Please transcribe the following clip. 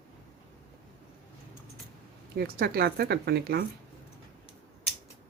Extra கிளாத்தை cut பண்ணிக்கலாம்.